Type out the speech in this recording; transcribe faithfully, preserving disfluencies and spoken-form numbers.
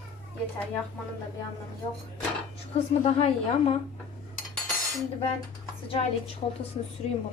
Yeter, yakmanın da bir anlamı yok. Şu kısmı daha iyi ama şimdi ben sıcağıyla çikolatasını süreyim bunu.